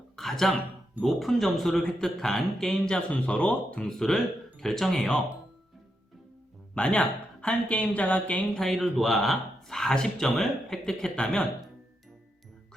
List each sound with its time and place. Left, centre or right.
0.2 s a sound: centre
1.0 s speech: centre
3.8 s speech: centre
6.7 s speech: centre
8.6 s speech: centre